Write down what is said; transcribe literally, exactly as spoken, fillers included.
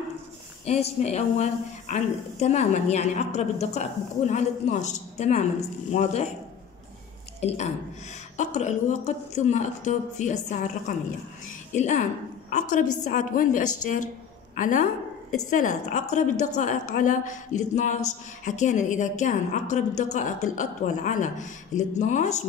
إيش ما أول؟ عن تماما، يعني عقرب الدقائق بكون على اثناش تماما، واضح؟ الآن أقرأ الوقت ثم أكتب في الساعة الرقمية. الآن عقرب الساعات وين بأشر؟ على الثلاث، عقرب الدقائق على الاثناش. حكينا إذا كان عقرب الدقائق الأطول على الاثناش.